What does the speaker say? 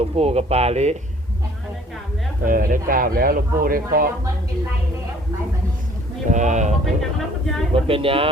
ลวงปู่กับปาลิ ได้กราบแล้ว เออได้กราบแล้วหลวงปู่ได้เคาะ มันเป็นไรแล้วไปแบบนี้ เออ เป็นหยังแล้วคุณยาย บ่เป็นหยัง